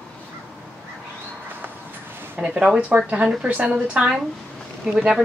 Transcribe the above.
And if it always worked 100% of the time, you would never